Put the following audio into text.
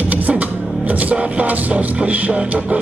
See, the suffer subscription.